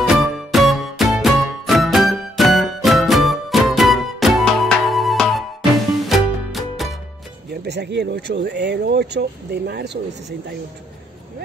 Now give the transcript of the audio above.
Yo empecé aquí el 8 de marzo del 68.